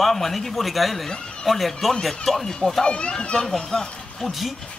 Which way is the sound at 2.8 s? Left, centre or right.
Left.